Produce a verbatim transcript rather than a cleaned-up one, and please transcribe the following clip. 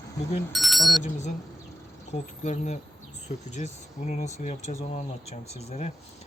Bugün aracımızın koltuklarını sökeceğiz. Bunu nasıl yapacağız onu anlatacağım sizlere.